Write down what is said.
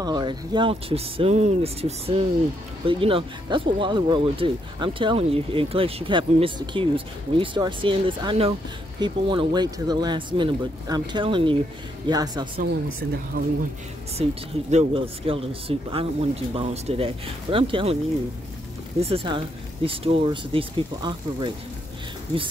Lord, y'all too soon. It's too soon. But you know, that's what Wally World will do. I'm telling you, in case you haven't missed the cues, when you start seeing this, I know people want to wait till the last minute, but I'm telling you, yeah, I saw someone was in their Halloween suit, their well skeleton suit, but I don't want to do bones today. But I'm telling you, this is how these stores, these people operate. You